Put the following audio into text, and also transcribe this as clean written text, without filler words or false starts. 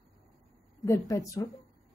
del pezzo.